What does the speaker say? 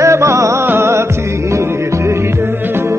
ባቲ ልሂድ።